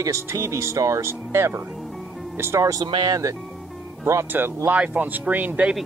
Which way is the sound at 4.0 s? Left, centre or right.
Right.